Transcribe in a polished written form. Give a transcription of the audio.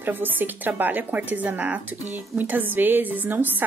Para você que trabalha com artesanato e muitas vezes não